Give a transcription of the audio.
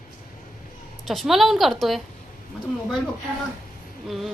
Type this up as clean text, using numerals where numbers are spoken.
चष्मा लावून करतोय. माझा मोबाईल बघतो ना.